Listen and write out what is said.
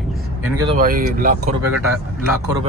इनके तो भाई लाखों रुपए के टायर, लाखों रुपए।